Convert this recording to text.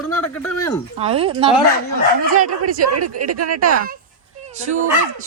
നടക്കട്ടെ മേൻ. അത് ചേട്ടൻ പിടിച്ചു എടുക്കണട്ടാ. ഷൂ.